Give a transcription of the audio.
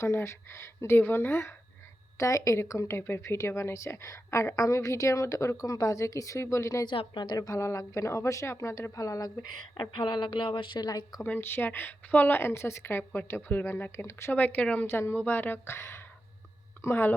এখন আর দেব না, তাই এরকম টাইপের ভিডিও বানাইছে। আর আমি ভিডিওর মধ্যে ওরকম বাজে কিছুই বলি নাই যে আপনাদের ভালো লাগবে না। অবশ্যই আপনাদের ভালো লাগবে। আর ভালো লাগলে অবশ্যই like, comment, share, follow and subscribe করতে ভুলবেন না কিন্তু। সবাইকে রমজান মুবারক। ভালো।